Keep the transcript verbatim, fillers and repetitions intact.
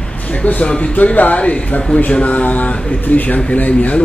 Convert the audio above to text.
E questi sono pittori vari, tra cui c'è una pittrice anche lei mia.